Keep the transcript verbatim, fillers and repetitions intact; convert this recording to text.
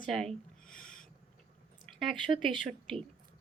যায়। একশো তেষট্টি।